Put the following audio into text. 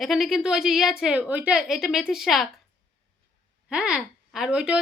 এখানে কিন্তু ওই যে ইয়ে আছে, ওইটা, এটা মেথির শাক। হ্যাঁ, আর ওইটা।